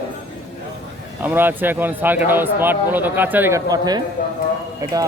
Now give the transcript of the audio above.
আমরা আছি এখন সার্কিট হাউস মাঠ, মূলত কাচারিঘাট মাঠে। এটা।